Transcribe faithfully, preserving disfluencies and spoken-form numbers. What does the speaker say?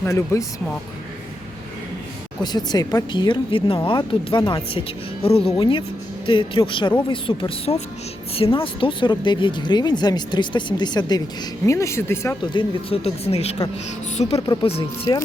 На любий смак. Ось оцей папір від Ноа, тут дванадцять рулонів, т- трьохшаровий суперсофт, ціна сто сорок дев'ять гривень замість триста сімдесят дев'ять, мінус шістдесят один відсоток знижка. Супер пропозиція.